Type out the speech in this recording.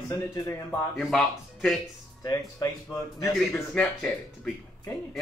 Send it to their inbox. Inbox, text. Text, Facebook, You can even Snapchat it to people. Can you?